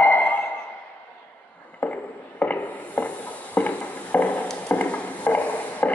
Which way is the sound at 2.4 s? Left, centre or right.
Left.